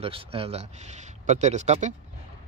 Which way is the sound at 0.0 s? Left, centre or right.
Right.